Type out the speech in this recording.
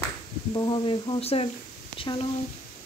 Bohobin Homestead channel.